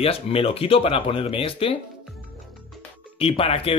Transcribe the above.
Me lo quito para ponerme este. Y para que